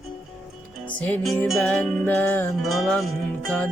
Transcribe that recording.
Seni benden alan.